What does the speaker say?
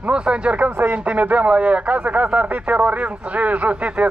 Nu să încercăm să intimidăm la ei acasă, că asta ar fi terorism și justiție.